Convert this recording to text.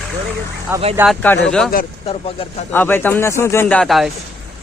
આ ભાઈ દાંત કાઢે છો. તારો પગાર થતો. આ ભાઈ, તમને શું જોઈને દાંત આવે છે?